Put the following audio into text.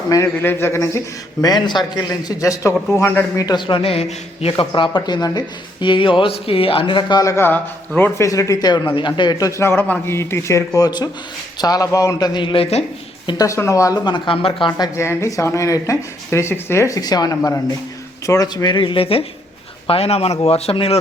Main village దగ్గర నుంచి, main circle నుంచి జస్ట్ ఒక 200 మీటర్స్లోనే ఈ యొక్క ప్రాపర్టీ ఉందండి. ఈ హౌస్కి అన్ని రకాలుగా రోడ్ ఫెసిలిటీ అయితే ఉన్నది. అంటే ఎటు వచ్చినా కూడా మనకి ఇంటికి చేరుకోవచ్చు. చాలా బాగుంటుంది ఇల్లు అయితే. ఇంట్రెస్ట్ ఉన్న వాళ్ళు మన నెంబర్ కాంటాక్ట్ చేయండి. 7989363867 నెంబర్ అండి. చూడొచ్చు మీరు ఇల్లు అయితే. పైన మనకు వర్షం నీళ్ళు.